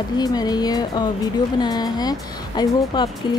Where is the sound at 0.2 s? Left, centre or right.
Centre.